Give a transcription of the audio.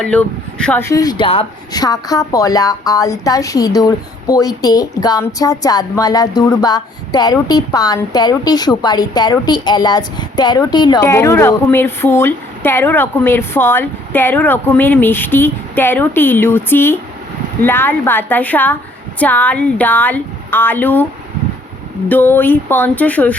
পল্লব, সশিস ডাব, শাখা পলা, আলতা সিঁদুর, পৈতে, গামছা, চাঁদমালা, দূর্বা, 13টি পান, 13টি সুপারি, 13টি এলাচ, 13টি লবঙ্গ, 13 রকমের ফুল, 13 রকমের ফল, 13 রকমের মিষ্টি, 13টি লুচি, লাল বাতাসা, চাল, ডাল, আলু, দই, পঞ্চশস্য।